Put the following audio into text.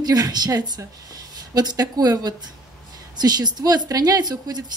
Превращается вот в такое вот существо, отстраняется, уходит в